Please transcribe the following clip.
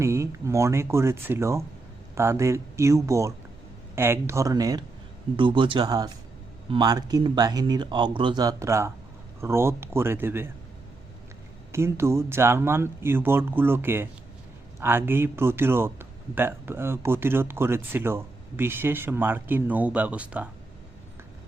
মনে করেছিল তাদের ইউ-বোট, এক ধরনের ডুবোজাহাজ, মার্কিন বাহিনীর অগ্রযাত্রা রোধ করে দেবে। কিন্তু জার্মান ইউ-বোটগুলোকে আগেই প্রতিরোধ করেছিল বিশেষ মার্কিন নৌ-ব্যবস্থা।